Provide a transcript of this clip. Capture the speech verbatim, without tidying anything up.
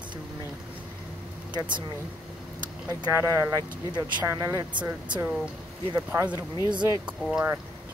Through me, get to me. I gotta like either channel it to, to either positive music or.